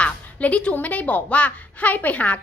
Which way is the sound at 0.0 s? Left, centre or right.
Left.